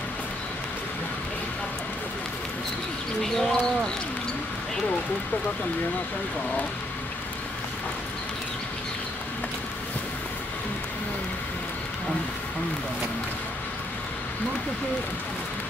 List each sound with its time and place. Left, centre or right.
3.2 s speech: centre